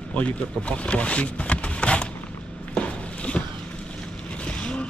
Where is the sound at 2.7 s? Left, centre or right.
Left.